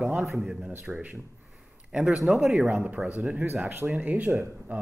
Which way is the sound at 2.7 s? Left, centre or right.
Right.